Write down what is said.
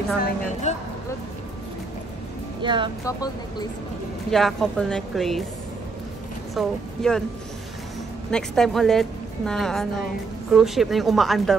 Namin yun. Look, look. Yeah. Couple necklace. Yeah, couple necklace. So, yun. Next time ulit na ano, cruise ship na yung umaandar.